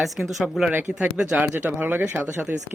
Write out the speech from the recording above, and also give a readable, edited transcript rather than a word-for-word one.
Price কিন্তু সবগুলোর একই থাকবে, যার যেটা ভালো লাগে সাথে সাথে।